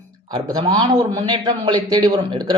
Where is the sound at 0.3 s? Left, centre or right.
Centre.